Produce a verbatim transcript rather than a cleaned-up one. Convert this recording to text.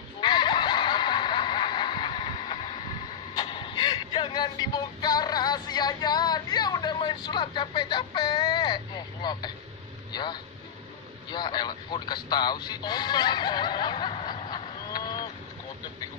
Jangan dibongkar rahasianya. Dia udah main sulap capek-capek. Oh, sulap. Eh, ya, ya elah, kok dikasih tahu sih? Tobat, tolol. Konten bego.